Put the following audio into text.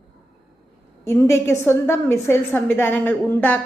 ഇന്ത്യക്ക് സ്വന്തം മിസൈൽ സംവിധാനങ്ങൾ.